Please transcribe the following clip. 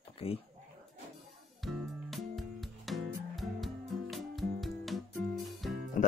Okay.